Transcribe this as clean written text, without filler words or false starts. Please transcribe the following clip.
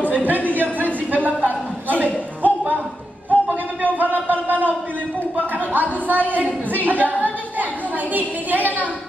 E prendi gli attrezzi per la barba. Vabbè, Pupa, Pupa, che dobbiamo fare la barba nobile, Pupa. Ah, tu sai? Sì. Dimmi, dimmi.